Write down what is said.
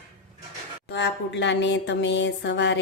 તો આ પુડલાને તમે સવારે